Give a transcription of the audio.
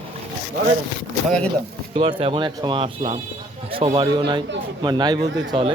এবার এমন এক সময় আসলাম, সবারইও নাই, মানে নাই বলতে চলে।